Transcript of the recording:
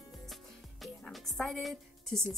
And I'm excited to see.